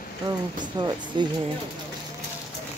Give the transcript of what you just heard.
So let's see here.